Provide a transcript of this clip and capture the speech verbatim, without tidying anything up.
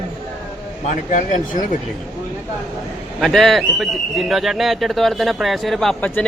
മാണിക്കാട് ജംഗ്ഷനിൽ വീട്ടിലേക്ക്. മറ്റേ ഇപ്പൊ ജി- ജിന്റോ ചേട്ടനെ ഏറ്റെടുത്ത പോലെ തന്നെ പ്രേക്ഷകർ ഇപ്പൊ അപ്പച്ചനെ.